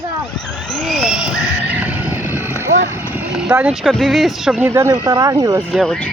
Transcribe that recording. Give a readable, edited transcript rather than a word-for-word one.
Ні. От. Данечка, дивись, щоб ніде не втаранилась, дівчинка.